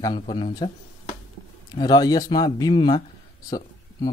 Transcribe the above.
निकाल्नुपर्ने हुन्छ। र यसमा बिममा।